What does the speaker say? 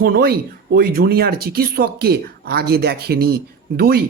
কখনোই ওই জুনিয়র চিকিৎসককে আগে দেখেনি। 2।